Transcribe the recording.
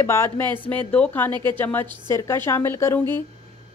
बाद मैं इसमें 2 खाने के चम्मच सिरका शामिल करूँगी।